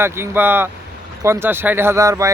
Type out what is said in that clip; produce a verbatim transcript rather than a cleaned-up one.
কিংবা পঞ্চাশ ষাট হাজার বা।